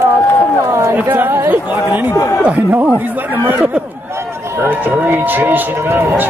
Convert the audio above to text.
Oh, come on, guys. Not blocking anybody. I know. He's letting them run around. Number 3 chasing him out.